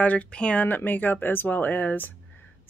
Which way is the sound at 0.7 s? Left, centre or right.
Left.